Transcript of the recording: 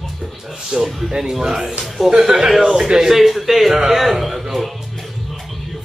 Still anyone's Game. Saves the day again. I go.